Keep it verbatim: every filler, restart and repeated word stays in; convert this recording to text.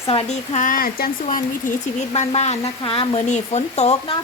สวัสดีค่ะ จันสุวรรณวิถีชีวิตบ้านๆนะคะเมื่อนี้ฝนตกเนาะ